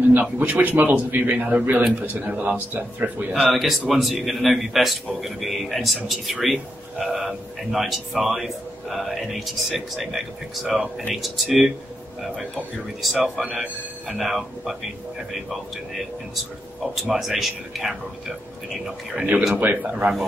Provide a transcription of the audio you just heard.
Nokia? Which models have you been had a real input in over the last 3 or 4 years? I guess the ones that you're going to know me best for are going to be N73, N95, N86, 8 megapixel, N82, very popular with yourself, I know, and now I've been heavily involved in the sort of optimization of the camera with the new Nokia N80. And you're going to wave that around.